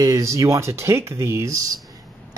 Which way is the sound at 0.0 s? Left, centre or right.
Right.